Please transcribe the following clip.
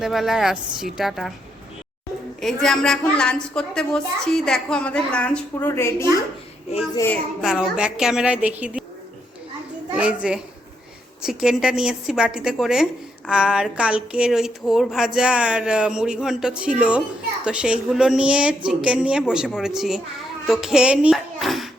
বেলায় আসছি, টাটা। এই যে আমরা এখন লাঞ্চ করতে বসছি, দেখো আমাদের লাঞ্চ পুরো রেডি। এই যে দাঁড়াও, ব্যাক ক্যামেরায় দেখিয়ে দিই। এই যে চিকেনটা নিয়ে এসেছি বাটিতে করে, আর কালকের ওই থোর ভাজা আর মুড়িঘণ্ট ছিল, তো সেইগুলো নিয়ে চিকেন নিয়ে বসে পড়েছি। তো খেয়ে নি।